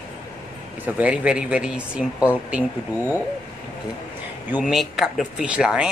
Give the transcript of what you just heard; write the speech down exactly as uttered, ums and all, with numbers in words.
It's a very, very, very simple thing to do. Okay. You make up the fish lah eh.